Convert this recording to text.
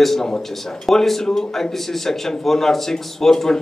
Case నమోదు చేశారు. పోలీసులు IPC section 406, 420.